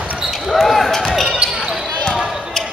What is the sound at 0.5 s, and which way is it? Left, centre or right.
Basketball bounce, centre.